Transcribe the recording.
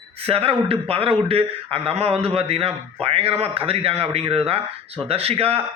செதற விட்டு பதற விட்டு அந்த அம்மா வந்து பார்த்தீங்கன்னா பயங்கரமாக கதறிட்டாங்க அப்படிங்கிறது தான். ஸோ தர்ஷிகா.